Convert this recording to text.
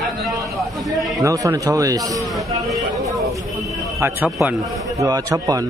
926. આ 56, જો આ 56.